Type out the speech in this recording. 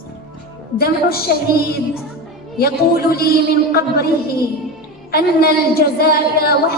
دمع الشهيد يقول لي من قبره أن الجزائر.